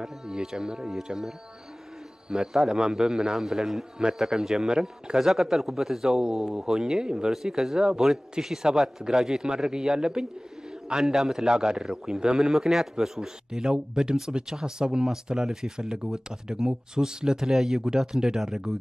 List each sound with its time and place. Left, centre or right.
0.0 s a man's voice: centre